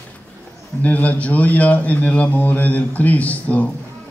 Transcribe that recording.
Nella gioia e nell'amore del Cristo.